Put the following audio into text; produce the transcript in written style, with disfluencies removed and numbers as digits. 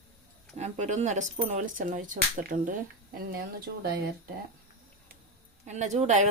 ഞാനിപ്പോൾ ഒരു 1.5 സ്പൂൺ വെളിച്ചെണ്ണ ഒഴിച്ച് കൊടുത്തിട്ടുണ്ട്. എണ്ണയൊന്ന് ചൂടായി വരട്ടെ. എണ്ണ ചൂടായി.